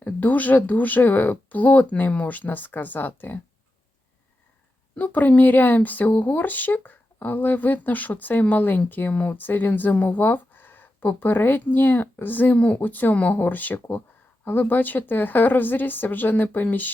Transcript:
Дуже-дуже плотний, можна сказати. Ну, приміряємося у горщик, але видно, що цей маленький йому. Це він зимував попередню зиму у цьому горщику. Але, бачите, розрісся, вже не поміщається.